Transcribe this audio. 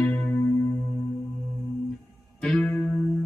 (no speech)